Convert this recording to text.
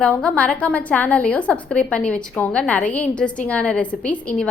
அவங்க மறக்காம சேனலையும் சப்ஸ்கிரைப் பண்ணி வச்சுக்கோங்க. நிறைய இன்ட்ரெஸ்டிங்கான ரெசிபிஸ் இனி.